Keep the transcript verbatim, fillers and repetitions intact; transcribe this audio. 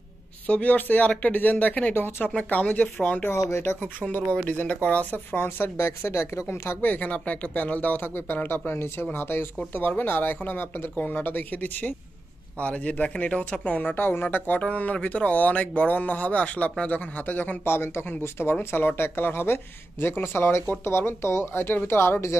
So viewers, এই আরেকটা design দেখেন, এটা হচ্ছে আপনার কামিজের ফ্রন্টে হবে। এটা খুব সুন্দরভাবে ডিজাইনটা করা আছে, front side back side একই রকম থাকবে। এখানে আপনার একটা প্যানেল দেওয়া থাকবে, প্যানেলটা আপনার নিচে এবং হাতা ইউজ করতে পারবেন। আর এখন আমি আপনাদেরকে ওড়নাটা দেখিয়ে দিচ্ছি। আর এই যে দেখেন, এটা হচ্ছে আপনার ওড়নাটা। ওড়নাটা কটন ওড়নার ভিতরে অনেক বড় ওড়না হবে। আসলে আপনারা যখন হাতে যখন পাবেন তখন বুঝতে পারবেন। সালোয়ারটা এক কালার হবে, যে কোনো সালোয়ারে করতে পারবেন। তো এটার ভিতরে আরও ডিজাইন।